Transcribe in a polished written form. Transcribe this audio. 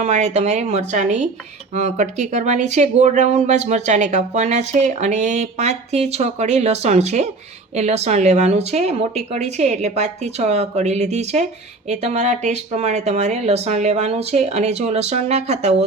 પ્રમાણે તમારે મરચાંની કટકી કરવાની છે. ગોળ રાઉન્ડમાં જ મરચાંને કાપવાના છે અને 5થી 6 કળી લસણ છે, એ લસણ લેવાનું છે. મોટી કળી છે એટલે 5થી 6 કળી લીધી છે. એ તમારા ટેસ્ટ પ્રમાણે તમારે લસણ લેવાનું છે અને જો લસણ ના ખાતા હો.